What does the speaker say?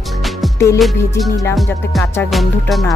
তেলে ভেজে নিলাম যাতে কাঁচা গন্ধটা না।